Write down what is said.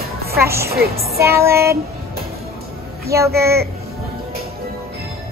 Fresh fruit salad, yogurt.